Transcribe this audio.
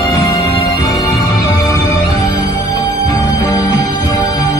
(no speech)